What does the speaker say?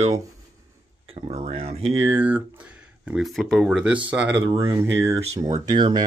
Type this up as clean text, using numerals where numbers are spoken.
Coming around here, and we flip over to this side of the room here, some more deer.